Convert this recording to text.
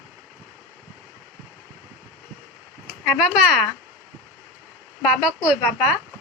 হ্যাঁ বাবা, বাবা কই বাবা?